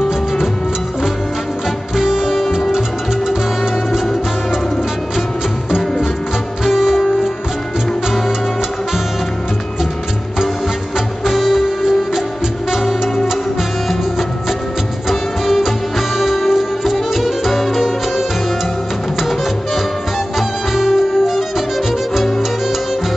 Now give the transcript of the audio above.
(no speech)